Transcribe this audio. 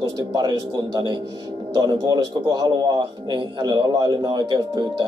Pariskunta, niin toinen puolisko kun haluaa, niin hänellä on laillinen oikeus pyytää.